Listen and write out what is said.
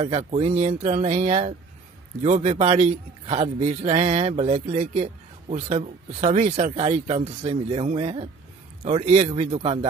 का कोई नियंत्रण नहीं है। जो व्यापारी खाद बेच रहे हैं ब्लैक लेके, वो सब सभी सरकारी तंत्र से मिले हुए हैं और एक भी दुकानदार।